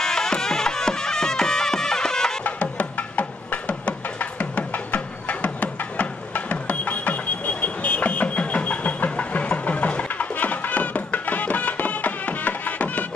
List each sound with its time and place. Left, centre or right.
0.0 s music: centre
2.4 s music: left